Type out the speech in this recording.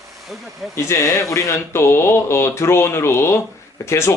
이제 우리는 또 드론으로 계속.